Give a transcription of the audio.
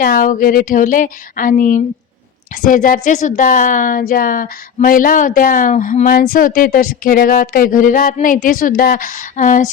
चहा वगैरे ठेवले आणि शेजारचे सुद्धा ज्या महिला होत्या, माणसं होते, तर खेडेगावात काही घरी राहत नाही, ते सुद्धा.